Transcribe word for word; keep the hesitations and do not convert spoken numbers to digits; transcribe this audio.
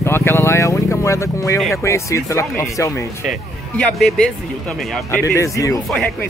Então aquela lá é a única moeda com erro é, reconhecido pela, oficialmente. É. E a Bebezil também. A, a Bebezil não foi reconhecida.